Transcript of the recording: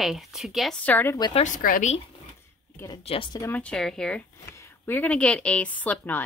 Okay, to get started with our scrubbie, get adjusted in my chair here, we're going to get a slip knot.